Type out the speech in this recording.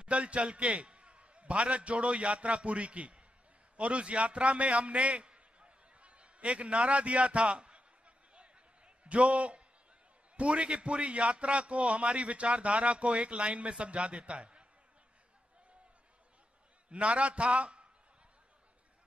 पैदल चल के भारत जोड़ो यात्रा पूरी की और उस यात्रा में हमने एक नारा दिया था जो पूरी की पूरी यात्रा को, हमारी विचारधारा को एक लाइन में समझा देता है। नारा था।